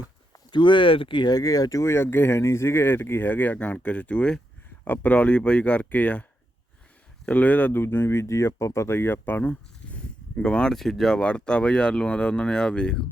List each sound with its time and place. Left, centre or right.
0.3 s a sound: left
1.2 s speech: left
1.8 s speech: left
7.3 s speech: left
7.8 s speech: left; by 13.1 s centre